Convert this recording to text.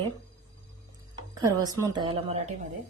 खरवस म्हणतो याला मराठीमध्ये.